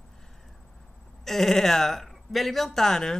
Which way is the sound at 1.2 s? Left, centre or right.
Centre.